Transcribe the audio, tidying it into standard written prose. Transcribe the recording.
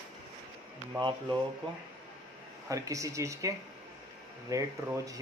मैं आप लोगों को हर किसी चीज़ के रेट रोज़।